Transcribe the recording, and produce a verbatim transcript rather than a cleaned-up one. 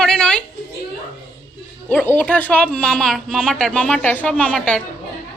ঘরে নয়, ওটা সব মামার, মামাটার, মামাটার, সব মামাটার।